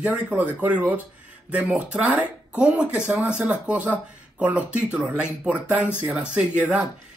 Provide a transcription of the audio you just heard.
Jericho, lo de Cody Rhodes, demostrar cómo es que se van a hacer las cosas con los títulos, la importancia, la seriedad.